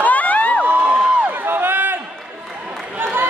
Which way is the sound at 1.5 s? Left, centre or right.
Right.